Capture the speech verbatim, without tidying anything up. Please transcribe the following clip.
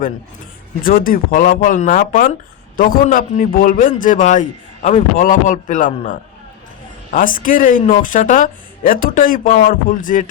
যদি ফলাফল না পান তখন আপনি বলবেন যে ভাই, আমি ফলাফল পেলাম না। আজকের এই নকশাটা এতটাই পাওয়ারফুল যে।